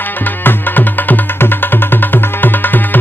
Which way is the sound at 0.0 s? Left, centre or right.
Left.